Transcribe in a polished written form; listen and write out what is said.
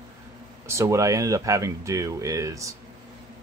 So what I ended up having to do is